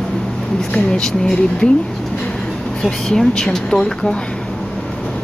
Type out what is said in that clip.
Бесконечные ряды со всем, чем только.